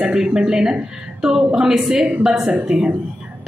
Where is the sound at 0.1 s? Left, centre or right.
Centre.